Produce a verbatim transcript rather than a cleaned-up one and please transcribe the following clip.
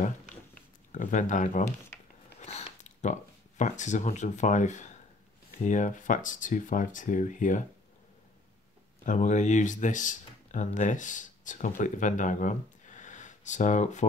Got a Venn diagram. Got factors of hundred and five here, factor two five two here, and we're gonna use this and this to complete the Venn diagram. So for